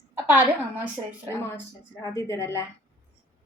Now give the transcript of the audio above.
അപ്പൊ ആദ്യം moisturiser. Moisturiser ആദ്യം ഇതിടല്ലേ?